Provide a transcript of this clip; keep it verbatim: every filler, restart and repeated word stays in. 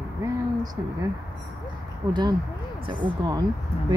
Round, there we go. All done. So all gone.